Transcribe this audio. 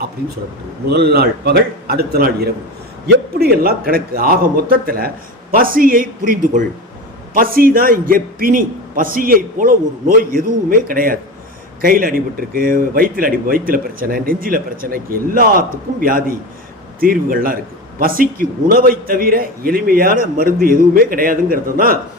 அப்படின்னு சொல்லப்பட்டது. முதல் நாள் பகல், அடுத்த நாள் இரவு, எப்படியெல்லாம் கணக்கு. ஆக மொத்தத்தில் பசியை புரிந்து கொள். பசி தான் இங்கே பிணி. பசியை போல ஒரு நோய் எதுவுமே கிடையாது. கையில் அடிபட்டிருக்கு, வயிற்றுல பிரச்சனை, நெஞ்சில் பிரச்சனைக்கு எல்லாத்துக்கும் வியாதி தீர்வுகள்லாம் இருக்குது. பசிக்கு உணவை தவிர எளிமையான மருந்து எதுவுமே கிடையாதுங்கிறது தான்.